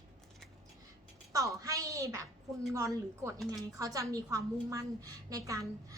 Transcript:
ต่อให้แบบคุณงอนหรือโกรธยังไง เขาจะมีความมุ่งมั่นในการ